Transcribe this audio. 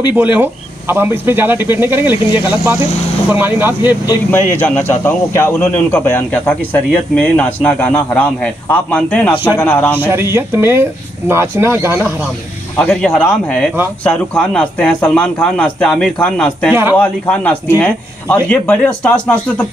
भी बोले हो, अब हम इस पे ज्यादा डिबेट नहीं करेंगे, लेकिन ये गलत बात है। तो फरमानी नाच ये तो मैं ये जानना चाहता हूँ, वो क्या उन्होंने उनका बयान क्या था कि शरीयत में नाचना गाना हराम है, आप मानते हैं नाचना गाना हराम है? शरीयत में नाचना गाना हराम है। अगर ये हराम है, हाँ। शाहरुख खान नाचते हैं, सलमान खान नाचते हैं, आमिर खान नाचते हैं, सोहा अली खान नाचती हैं, और ये बड़े स्टार्स नाचते हैं, तो।